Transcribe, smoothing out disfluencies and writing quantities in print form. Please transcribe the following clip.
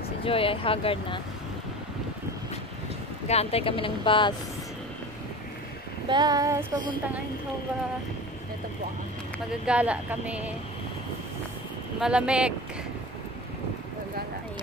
Si Joy ay haggard na. Gaantay kami ng bus. Bus, papuntang Eindhoven. Ito po ang Magagala kami. Malamig. Gagala.